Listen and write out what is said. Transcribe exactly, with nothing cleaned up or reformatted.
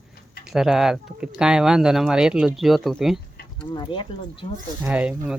ધરાર. તો કે કાંઈ વાંધો ને, અમારે એટલું જ જોતું હતું. અમારે એટલું જ જોતું. હા, એમ.